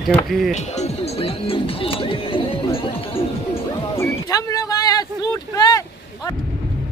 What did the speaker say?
क्योंकि हम लोग आए हैं सूट पे और।